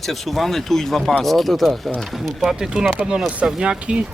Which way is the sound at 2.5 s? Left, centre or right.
Centre.